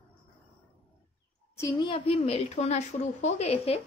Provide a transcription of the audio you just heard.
चीनी अभी मेल्ट होना शुरू हो गए है।